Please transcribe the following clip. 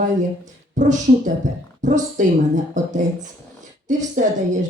Прошу тебе, прости мене, Отець. Ти все даєш.